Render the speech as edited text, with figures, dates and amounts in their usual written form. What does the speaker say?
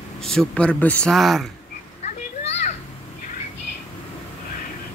Super besar.